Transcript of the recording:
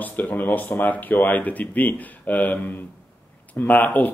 con il nostro marchio AID TV, ma